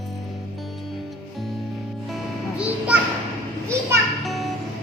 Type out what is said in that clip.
Tidak. Tidak.